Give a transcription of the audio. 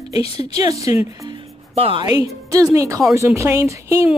A suggestion by Disney Cars and Planes. He